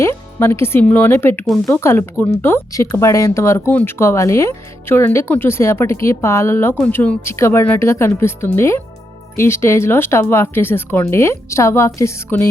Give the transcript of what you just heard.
మనకి సిమ్లోనే పెట్టుకుంటూ కలుపుకుంటూ చిక్కబడేంత వరకు ఉంచుకోవాలి. చూడండి, కొంచెం సేపటికి పాలల్లో కొంచెం చిక్కబడినట్టుగా కనిపిస్తుంది. ఈ స్టేజ్లో స్టవ్ ఆఫ్ చేసేసుకోండి. స్టవ్ ఆఫ్ చేసేసుకుని.